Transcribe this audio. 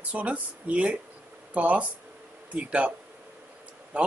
Shown as A cos theta. Now